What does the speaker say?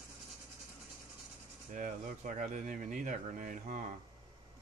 Yeah, it looks like I didn't even need that grenade, huh?